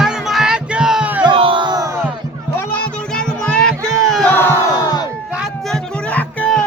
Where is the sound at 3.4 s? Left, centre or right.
Centre.